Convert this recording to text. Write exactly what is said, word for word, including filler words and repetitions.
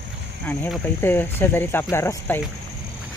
आणि हे बघा, इथं शेजारीच आपला रस्ता आहे.